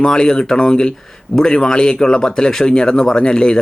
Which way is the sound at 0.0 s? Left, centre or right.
Centre.